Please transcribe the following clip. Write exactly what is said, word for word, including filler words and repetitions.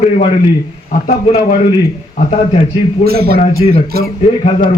वाढवली, आता पुन्हा वाढवली. आता त्याची पूर्णपणाची रक्कम एक हजार.